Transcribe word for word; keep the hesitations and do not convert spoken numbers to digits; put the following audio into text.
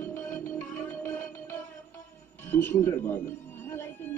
చూసుకుంటారు బాగా.